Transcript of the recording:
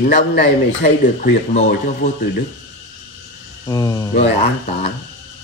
Ông này mới xây được huyệt mộ cho vua Tự Đức. Rồi an táng.